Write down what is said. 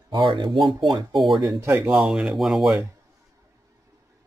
All right, at 1.4, it didn't take long and it went away.